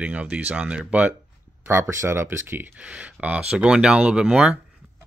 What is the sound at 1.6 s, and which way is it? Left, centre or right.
Speech, right.